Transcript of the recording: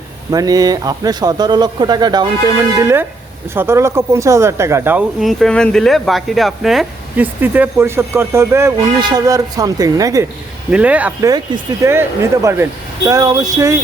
মানে আপনি 17 লক্ষ টাকা ডাউন পেমেন্ট দিলে, 17,50,000 টাকা ডাউন পেমেন্ট দিলে বাকিটা আপনি কিস্তিতে পরিশোধ করতে হবে 19,000 সামথিং নাকি দিলে আপনি কিস্তিতে নিতে পারবেন। তাই অবশ্যই।